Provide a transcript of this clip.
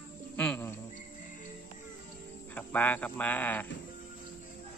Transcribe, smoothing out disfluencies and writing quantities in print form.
ขับมาขับมา